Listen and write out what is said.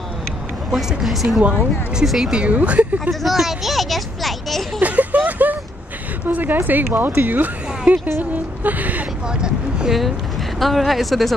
What's the guy saying wow? Is he saying to you? I don't know, I think I just flight there. Was the guy saying wow to you? Yeah, I think so. I can't be bothered. Yeah. Alright, so there's a